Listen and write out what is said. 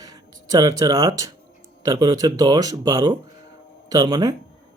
4 আর 4 8, তারপরে হচ্ছে 10, 12, তার মানে